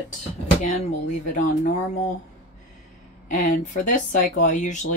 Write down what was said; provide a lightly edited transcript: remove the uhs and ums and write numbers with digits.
Again, we'll leave it on normal. And for this cycle, I usually